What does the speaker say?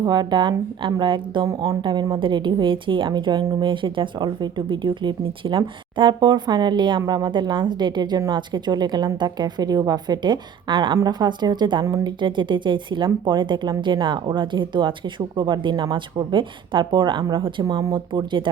হওয়া ডান। আমরা একদম অন টাইমের মধ্যে রেডি হয়েছি। আমি ড্রয়িং রুমে এসে জাস্ট অল্প একটু ভিডিও ক্লিপ নিচ্ছিলাম। তারপর ফাইনালি আমরা আমাদের লাঞ্চ ডেটের জন্য আজকে চলে গেলাম the cafe Rio বাফেটে। আর আমরা ফার্স্টে হচ্ছে ধানমন্ডিটা যেতে চাইছিলাম, পরে দেখলাম যে না, ওরা যেহেতু আজকে শুক্রবার দিন নামাজ পড়বে। তারপর আমরা হচ্ছে মোহাম্মদপুর যে